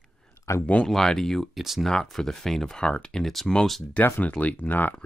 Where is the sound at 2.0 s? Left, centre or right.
Centre.